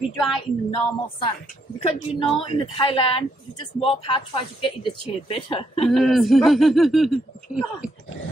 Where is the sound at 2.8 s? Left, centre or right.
Centre.